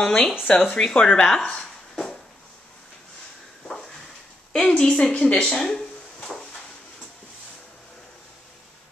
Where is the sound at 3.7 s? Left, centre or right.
Centre.